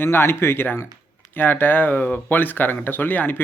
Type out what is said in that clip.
எங்கே அனுப்பி வைக்கிறாங்க. யார்கிட்ட? போலீஸ்காரங்கிட்ட சொல்லி அனுப்பி.